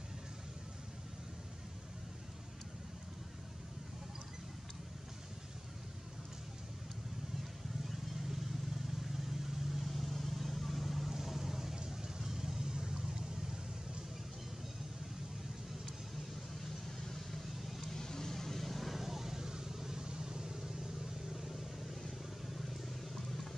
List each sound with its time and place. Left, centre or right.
9.1 s vehicle: centre
11.7 s vehicle: right
16.6 s vehicle: centre
17.6 s vehicle: centre
17.8 s vehicle: centre
18.9 s vehicle: centre
22.5 s a sound: centre